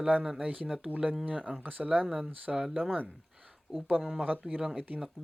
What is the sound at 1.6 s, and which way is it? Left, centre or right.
Speech, right.